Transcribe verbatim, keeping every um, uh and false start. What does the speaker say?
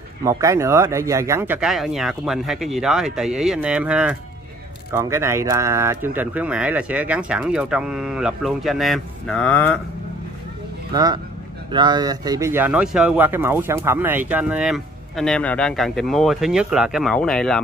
Một cái nữa để về gắn cho cái ở nhà của mình hay cái gì đó thì tùy ý anh em ha. Còn cái này là chương trình khuyến mãi là sẽ gắn sẵn vô trong lụp luôn cho anh em. Đó. Đó. Rồi thì bây giờ nói sơ qua cái mẫu sản phẩm này cho anh em. Anh em nào đang cần tìm mua, thứ nhất là cái mẫu này là.